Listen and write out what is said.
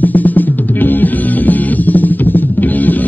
(no speech)